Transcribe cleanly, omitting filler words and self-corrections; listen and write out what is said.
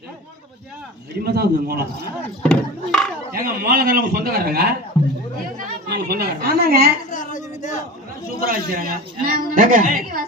அருமையா தான் இருக்குது மோளம். ஏங்க மோளக்காரங்க உங்க சொந்தக்காரங்க? உங்க சொந்தக்காரங்க? ஆமாங்க. சூப்பரா வச்சுக்கிறாங்க. ஏங்க.